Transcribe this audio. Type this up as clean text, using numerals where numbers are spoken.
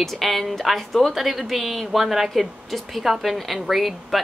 And I thought that it would be one that I could just pick up and read, but